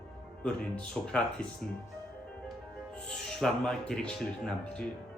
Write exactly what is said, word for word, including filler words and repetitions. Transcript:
Örneğin Sokrates'in suçlanma gerekçelerinden biri.